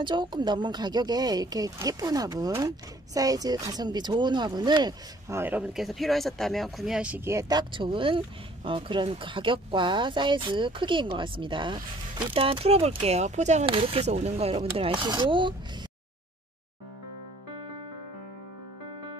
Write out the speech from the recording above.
조금 넘은 가격에 이렇게 예쁜 화분, 사이즈 가성비 좋은 화분을 여러분께서 필요하셨다면 구매하시기에 딱 좋은 그런 가격과 사이즈 크기인 것 같습니다. 일단 풀어볼게요. 포장은 이렇게 해서 오는 거 여러분들 아시고.